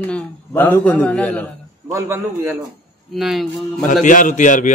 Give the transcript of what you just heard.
बंदूक उंदूक भी है? बॉल बंदूक भी है। नहीं। मतलब हथियार उथियार भी।